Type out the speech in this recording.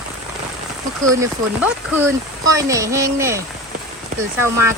เมื่อคืนเนี่ยฝนเบิดคืนค่อยแหน่แห้งแหน่ ตื่นเช้ามา